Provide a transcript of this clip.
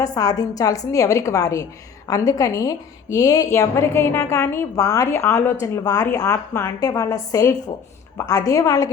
సాధించాల్సింది ఎవరికి వారే. అందుకని ఎవరికైనా కానీ వారి ఆలోచనలు, వారి ఆత్మ అంటే వాళ్ళ సెల్ఫ్, అదే వాళ్ళకి.